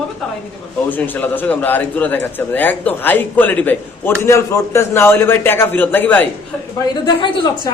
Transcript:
হবে তারাই নিতে পারবে। অবশ্যই ইনশাআল্লাহ। দর্শক, আমরা আরেক জোড়া দেখাচ্ছি আপনাদের, একদম হাই কোয়ালিটি ভাই, original floor test না হলে ভাই টাকা ফেরত নাকি ভাই? ভাই, এটা দেখাই তো যাচ্ছে।